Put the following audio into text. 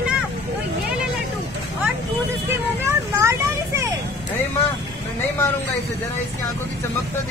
ना तो ये ले लड्डू और ठूस इसके मुंह में और मार डाल इसे। नहीं माँ, मैं नहीं मारूंगा इसे, जरा इसकी आंखों की चमक तो।